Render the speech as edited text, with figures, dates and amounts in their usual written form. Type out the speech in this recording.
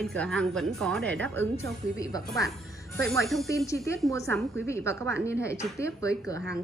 Cửa hàng vẫn có để đáp ứng cho quý vị và các bạn. Vậy mọi thông tin chi tiết mua sắm, quý vị và các bạn liên hệ trực tiếp với cửa hàng.